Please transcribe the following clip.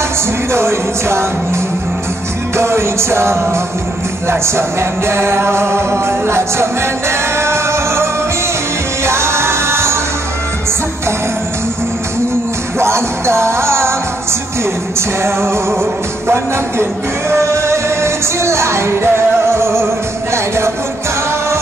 Chứ đôi chồng là chồng em đeo, là chồng em đeo. Giúp em quan tâm chứ tiền treo, quan tâm tiền cưới chứ lại đeo buông cao.